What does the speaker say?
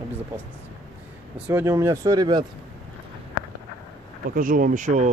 О безопасности. На сегодня у меня все, ребят. Покажу вам еще.